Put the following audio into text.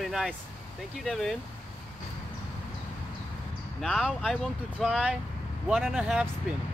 Nice. Thank you, Devin. Now I want to try 1.5 spin.